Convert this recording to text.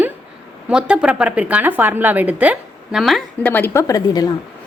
மொத்த புறப்பரப்பிற்கான ஃபார்முலாவை எடுத்து நம்ம இந்த மதிப்பை பிரதிடலாம்.